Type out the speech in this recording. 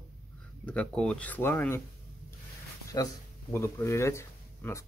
До какого числа они. Сейчас буду проверять, насколько.